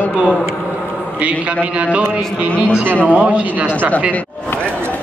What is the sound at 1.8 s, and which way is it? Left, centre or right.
Speech, right.